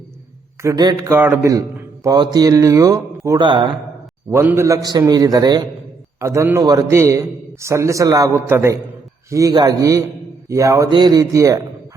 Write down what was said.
Credit card bill ಪಾವತಿಯಲ್ಲಿಯೂ ಕೂಡ 1 ಲಕ್ಷ ಮೀರಿದರೆ ಅದನ್ನು ವರದಿ ಸಲ್ಲಿಸಲಾಗುತ್ತದೆ. ಹೀಗಾಗಿ ಯಾವುದೇ ರೀತಿಯ.